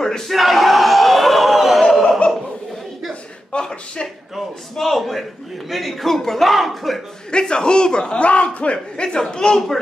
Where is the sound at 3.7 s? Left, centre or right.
Left.